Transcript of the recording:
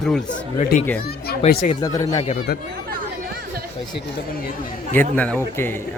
Rules. ठीक आहे, पैसे घेतला तरी नाही करतात. पैसे कुठं पण घेत नाही. घेत नाही, ओके.